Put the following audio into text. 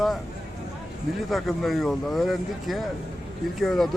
Milli takımda iyi oldu. Öğrendik ki ilk öyle.